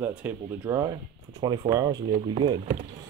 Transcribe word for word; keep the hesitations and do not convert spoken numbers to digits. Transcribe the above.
That table to dry for twenty-four hours and you'll be good.